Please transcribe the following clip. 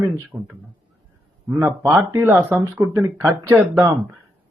అసహించుకుంటున్నాం. మన పార్టీలో ఆ సంస్కృతిని కట్ చేద్దాం.